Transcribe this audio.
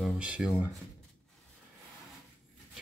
Усела.